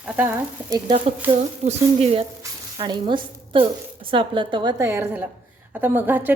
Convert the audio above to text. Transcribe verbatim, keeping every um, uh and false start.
आता एकदा फक्त पुसून घेऊयात आणि मस्त असा आपला तवा तयार झाला. आता मघाच्या.